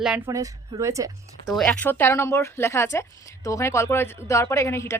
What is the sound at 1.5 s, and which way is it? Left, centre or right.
A woman's voice, centre.